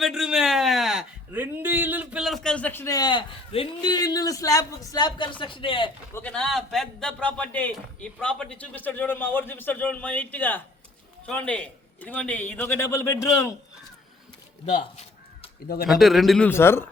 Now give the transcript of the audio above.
బెడ్రూమే, రెండు ఇల్లులు పిల్లర్స్ కన్స్ట్రక్షనే, రెండు ఇల్లులు స్లాబ్ కన్స్ట్రక్షనే. ఓకేనా? పెద్ద ప్రాపర్టీ. ఈ ప్రాపర్టీ చూపిస్తాడు చూడండి, మా వాడు చూపిస్తాడు చూడండి, మా నీట్గా చూడండి. ఇదిగోండి, ఇదొక డబుల్ బెడ్రూమ్. ఇదొక అంటే రెండు ఇల్లులు సార్.